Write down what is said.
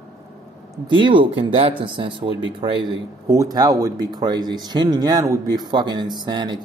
Diluc in that sense would be crazy. Hu Tao would be crazy. Xinyan would be fucking insanity.